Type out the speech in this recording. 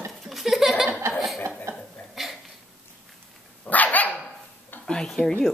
I hear you.